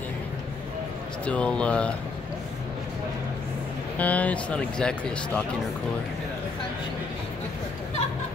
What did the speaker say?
Still, it's not exactly a stock intercooler.